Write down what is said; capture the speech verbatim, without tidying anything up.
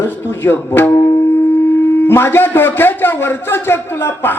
तू जग बघ. माझ्या डोक्याच्या वरच जग तुला पहा.